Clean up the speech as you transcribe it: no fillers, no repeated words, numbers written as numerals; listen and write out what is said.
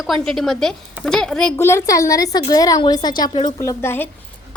क्वांटिटीमध्ये, म्हणजे रेग्युलर चालणारे सगळे रांगोळी साचे आपल्याला उपलब्ध आहेत.